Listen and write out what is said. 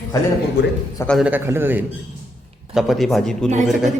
खाल्ले ना कुरकुरे? सकाळ काय खाल्लं का काही? चपाती, भाजी, दूध वगैरे काय?